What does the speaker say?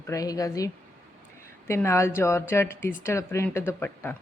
رہے گا جی تے نال georgette digital print دوپٹہ۔